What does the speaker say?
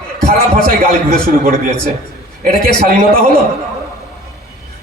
খারাপ ভাষায় গালি দিতে শুরু করে দিয়েছে। এটা কি শালীনতা হলো?